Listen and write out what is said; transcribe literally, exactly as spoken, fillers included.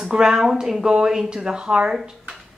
Ground and go into the heart.